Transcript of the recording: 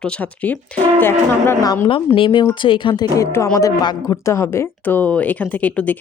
ছাত্রী। তো এখন আমরা নামলাম, নেমে হচ্ছে এখান থেকে একটু আমাদের বাগ ঘুরতে হবে। তো এখান থেকে একটু দেখে।